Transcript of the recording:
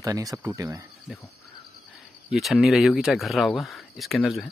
पता नहीं, सब टूटे हुए हैं। देखो ये छन्नी रही होगी चाहे घर रहा होगा, इसके अंदर जो है।